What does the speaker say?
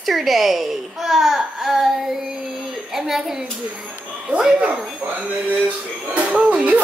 Yesterday. I'm not gonna do that. Do I even know? Fun it is to learn. Oh, you.